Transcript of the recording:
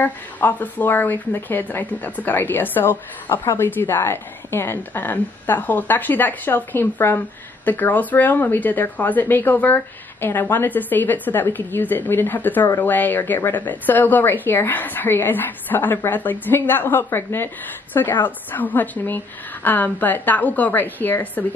Off the floor, away from the kids, and I think that's a good idea. So I'll probably do that. And that shelf came from the girls' room when we did their closet makeover, and I wanted to save it so that we could use it and we didn't have to throw it away or get rid of it. So it'll go right here. Sorry guys, I'm so out of breath, like doing that while pregnant took out so much of me. But that will go right here so we